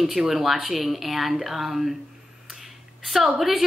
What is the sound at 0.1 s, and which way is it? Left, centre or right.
Speech, centre.